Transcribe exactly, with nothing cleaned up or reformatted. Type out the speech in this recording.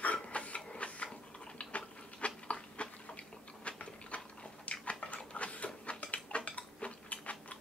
(no speech)